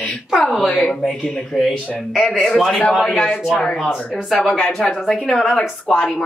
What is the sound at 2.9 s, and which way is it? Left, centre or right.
Speech, centre.